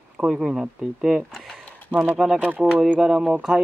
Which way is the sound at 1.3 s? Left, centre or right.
Centre.